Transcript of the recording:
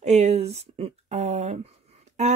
Is